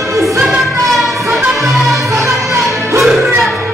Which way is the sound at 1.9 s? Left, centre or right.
Right.